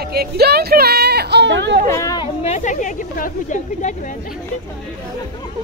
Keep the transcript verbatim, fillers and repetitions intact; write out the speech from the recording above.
Don't cry. Oh Don't cry. Mmeacha keki mkakuja. Kuja tuende.